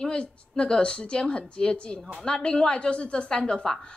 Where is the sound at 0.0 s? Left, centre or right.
Left.